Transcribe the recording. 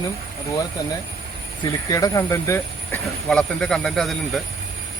അതുപോലെ തന്നെ സിലിക്കയുടെ content, വളത്തിന്റെ content അതിലുണ്ട്.